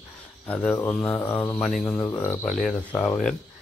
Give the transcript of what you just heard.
അത് ഒന്ന് മണിയൻകുന്ന് പള്ളിയുടെ സ്ഥാപകൻ.